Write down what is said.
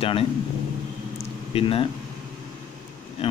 ആണ്. പിന്നെ.